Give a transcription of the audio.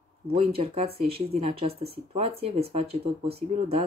Voi încercați să ieșiți din această situație, veți face tot posibilul, da?